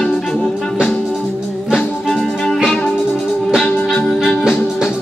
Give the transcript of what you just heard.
(no speech)